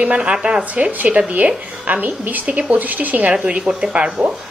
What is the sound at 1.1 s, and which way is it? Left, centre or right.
Speech, right.